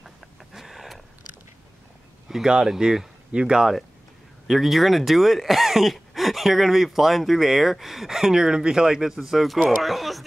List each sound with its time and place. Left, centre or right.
0.0 s vehicle: centre
2.2 s speech: centre
4.5 s speech: centre